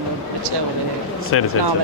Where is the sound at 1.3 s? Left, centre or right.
Left.